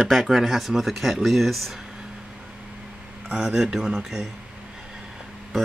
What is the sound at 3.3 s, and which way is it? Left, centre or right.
Speech, centre.